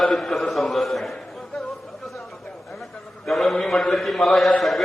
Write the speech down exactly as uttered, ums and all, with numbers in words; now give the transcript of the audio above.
तितकंसं समजत नाही. त्यामुळे मी म्हटलं की मला या सगळ्या.